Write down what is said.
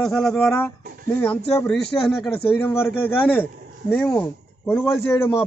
భరోసాల ద్వారా మేము ఎంతసేపు రిజిస్ట్రేషన్ ఇక్కడ చేయడం వరకే కానీ మేము కొనుగోలు చేయడం మా.